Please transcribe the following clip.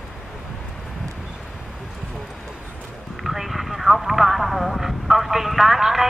Dresden Hauptbahnhof auf den Bahnsteig.